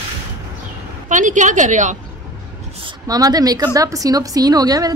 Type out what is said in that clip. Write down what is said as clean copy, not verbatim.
पानी क्या कर रहे हो आप? मामा दे मेकअप दा पसीनो पसीन हो गया मेरे।